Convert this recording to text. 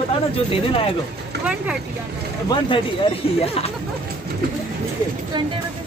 बताओ ना जो देने लायक हो। 130। 130। अरे यार। 20।